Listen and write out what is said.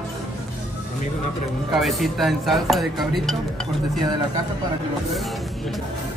Amigo, una pregunta. Cabecita en salsa de cabrito, cortesía de la casa para que lo prueben.